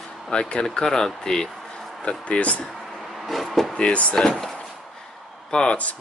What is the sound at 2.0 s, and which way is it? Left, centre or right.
Speech, left.